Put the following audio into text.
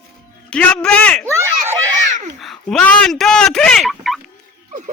কি হবে? 1 2 3।